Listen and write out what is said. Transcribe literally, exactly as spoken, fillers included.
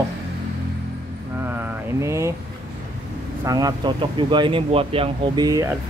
Nah, ini sangat cocok juga ini buat yang hobi.